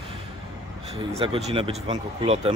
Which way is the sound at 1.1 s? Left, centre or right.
Centre.